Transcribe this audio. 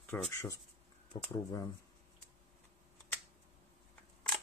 Так, сейчас попробуем.